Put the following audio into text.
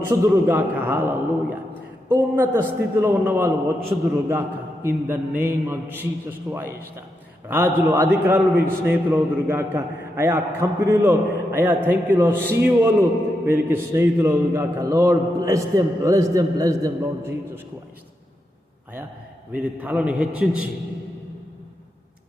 వచ్చుదురుగాక. హల్లెలూయా. ఉన్నత స్థితిలో ఉన్న వాళ్ళు వచ్చుదురుగాక, in the name of Jesus Christ. రాజులు, అధికారులు వీరికి స్నేహితులు అవుదురుగాక. అయా కంపెనీలో, అయా thank you, సీఈఓలు వీరికి స్నేహితులు అవుదురుగాక. Lord, bless them, bless them, bless them, Lord Jesus Christ. అయా వీరి తలను హెచ్చించి.